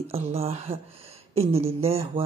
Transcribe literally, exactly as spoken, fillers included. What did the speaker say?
الله، إن لله.